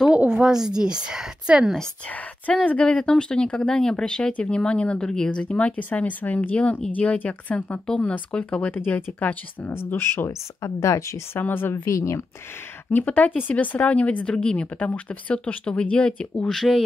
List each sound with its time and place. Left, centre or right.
0.3 s a woman's voice: centre
2.4 s speech: left
7.8 s speech: left
8.7 s speech: left
9.9 s speech: left
11.3 s speech: left
13.0 s speech: left
14.2 s speech: left
15.3 s speech: left
16.4 s speech: centre